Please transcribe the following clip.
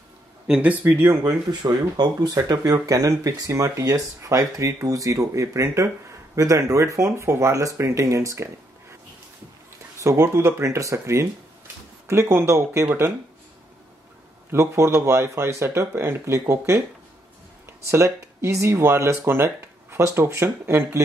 In this video, I'm going to show you how to set up your Canon Pixma TS5320A printer with the Android phone for wireless printing and scanning. So go to the printer screen, click on the OK button, look for the Wi-Fi setup and click OK. Select Easy Wireless Connect, first option, and click.